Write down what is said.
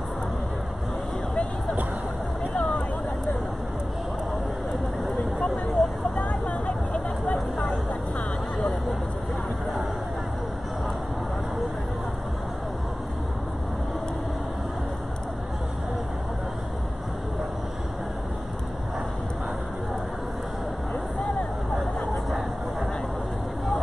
เป็นรีสอร์ทคุณดูได้เลย เขาไปโหวตเขาได้มาไอ้นั่นด้วยใบหลักฐาน